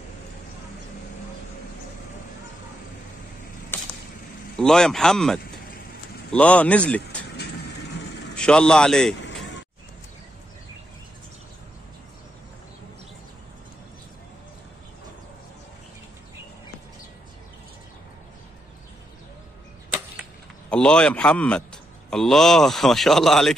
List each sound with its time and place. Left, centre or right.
3.7 s a sound: centre
4.6 s speech: centre
7.3 s vehicle: left
8.4 s speech: centre
9.2 s a sound: left
20.7 s speech: centre